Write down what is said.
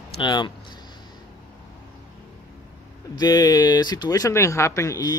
The situation that happened